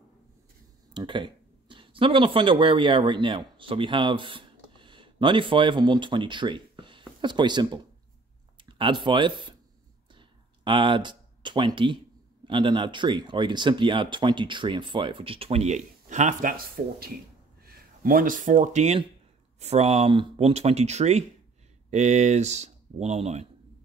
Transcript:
Okay, so now we're going to find out where we are right now. So we have 95 and 123. That's quite simple. Add 5, add 20, and then add 3. Or you can simply add 23 and 5, which is 28. Half that's 14. Minus 14 from 123 is 109.